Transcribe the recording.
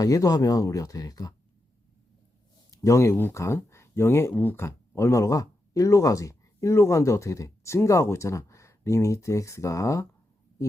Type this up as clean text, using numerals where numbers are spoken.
얘도 하면 우리 어떻게 될까? 0의 우극한, 0의 우극한. 얼마로 가? 1로 가지. 1로 가는데 어떻게 돼? 증가하고 있잖아. limit x가